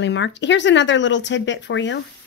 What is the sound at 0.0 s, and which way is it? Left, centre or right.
A woman's voice, left.